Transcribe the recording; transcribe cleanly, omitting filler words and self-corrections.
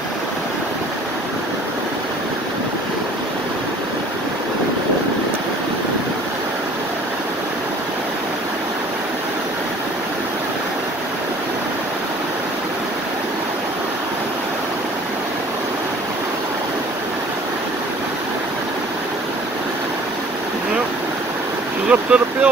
Yep. She's up to the bill.